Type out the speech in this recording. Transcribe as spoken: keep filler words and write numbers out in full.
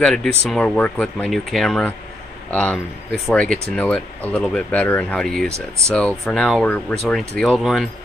Got to do some more work with my new camera um, before I get to know it a little bit better and how to use it. So for now, we're resorting to the old one.